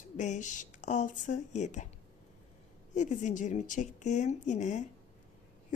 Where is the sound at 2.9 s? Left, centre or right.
Left.